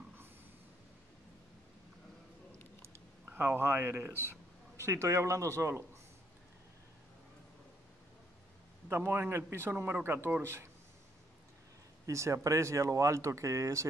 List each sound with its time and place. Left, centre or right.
3.3 s speech: right
4.7 s speech: right
8.8 s a man's voice: right
12.1 s speech: right